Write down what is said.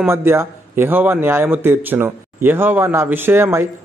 మధ్య యెహోవా న్యాయము తీర్చును. యెహోవా నా విషయమై.